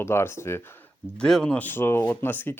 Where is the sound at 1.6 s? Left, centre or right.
Left.